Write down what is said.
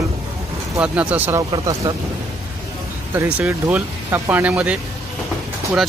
वादनाचा सराव करत असतात. तर ही सगळी ढोल ह्या पाण्यामध्ये पुराच्या.